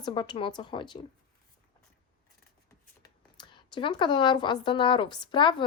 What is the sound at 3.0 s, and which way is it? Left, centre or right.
A woman's voice, centre.